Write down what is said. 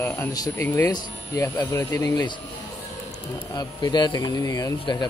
Understood English, you have ability in English. Beda dengan ini kan sudah ada.